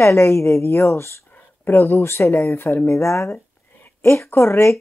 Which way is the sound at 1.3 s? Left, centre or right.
Left.